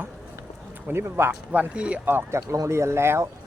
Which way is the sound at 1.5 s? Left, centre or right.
Centre.